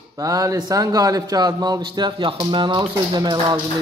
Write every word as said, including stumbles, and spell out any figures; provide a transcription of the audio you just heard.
Bəli, sən qalib gəldin, alqışlayaq. Yaxın mənalı söz demək lazım idi.